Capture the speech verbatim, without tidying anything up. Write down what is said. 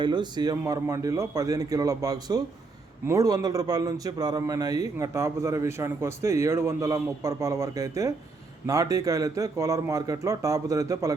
CMR మండీలో పదిహేను కిలోల box మూడు వందల రూపాయల నుంచి ప్రారంభమైనాయి. ఇంకా టాప్ ధర విషయానికి వస్తే ఏడు వందల ముప్పై రూపాయల వరకు అయితే నాటికాయలు అయితే కోలార్ మార్కెట్లో టాప్ ధర అయితే పలక.